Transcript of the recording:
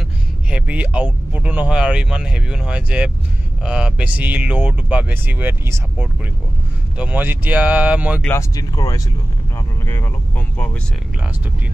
Heavy আউটপুটো নহয় আৰু ইমান হেভিও নহয় যে বেছি লোড বা বেছি ৱেট ই ছাপৰ্ট কৰিব। তো মই যেতিয়া গ্লাছ টিণ্ট কৰোৱাইছিলোঁ, আপোনালোকে অলপ গম পোৱা গৈছে গ্লাছটো টিণ্ট।